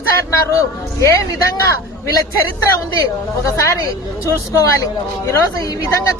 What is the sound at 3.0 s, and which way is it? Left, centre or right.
Speech, left.